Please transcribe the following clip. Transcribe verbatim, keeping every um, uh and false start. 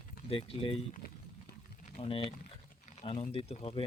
দেখলেই অনেক আনন্দিত হবে।